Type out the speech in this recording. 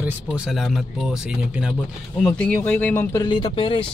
Perez po, salamat po sa inyong pinabot. O magtingin kayo kay Ma'am Perlita Perez.